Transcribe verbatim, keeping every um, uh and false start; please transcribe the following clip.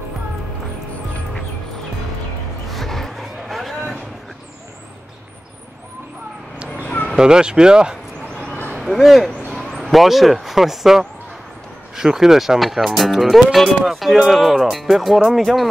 داداش بیا. ببین. باشه وایسا، شوخی داشتم می‌کنم با تو. بیا به قرآن، به قرآن می‌گم.